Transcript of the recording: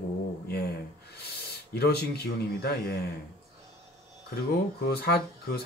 예, 이러신 기운입니다. 예. 그리고 그